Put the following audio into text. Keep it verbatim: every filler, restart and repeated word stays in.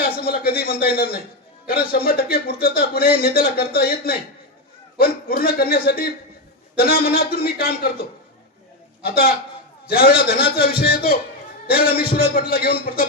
असं मला कधी म्हणता येणार नाही, कारण शंभर टक्के पूर्तता कोण्याही नेत्याला करता येत नाही, पण पूर्ण करण्यासाठी तनामनातून मी काम करतो. आता ज्यावेळेला धनाचा विषय येतो, त्यावेळेला मी शिवराज पाटला घेऊन प्रताप.